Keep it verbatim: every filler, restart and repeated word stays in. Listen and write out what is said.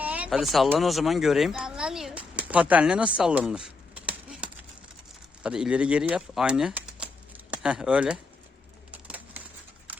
Hadi sallan o zaman göreyim. Sallanıyor. Patenle nasıl sallanılır? Hadi ileri geri yap. Aynı. Heh öyle.